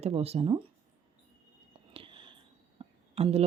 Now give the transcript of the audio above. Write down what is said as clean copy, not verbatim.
అయితే పోసాను. అందులో.